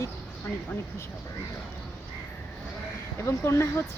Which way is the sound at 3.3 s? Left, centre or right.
Left.